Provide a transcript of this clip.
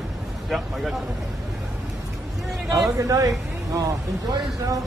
Yeah, I got you. See you later, guys. Have a good night. No. Enjoy yourself.